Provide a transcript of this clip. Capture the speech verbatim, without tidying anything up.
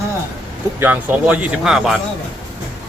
ทุกอย่าง สองร้อยยี่สิบห้า บาท